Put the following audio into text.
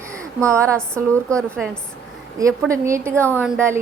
మా వారు అస్సలు ఊరుకోరు ఫ్రెండ్స్, ఎప్పుడు నీట్గా ఉండాలి.